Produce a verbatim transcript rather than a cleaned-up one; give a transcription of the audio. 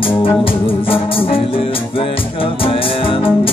Really think of man.